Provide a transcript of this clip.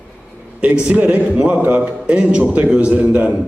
Eksilerek muhakkak en çok da gözlerinden.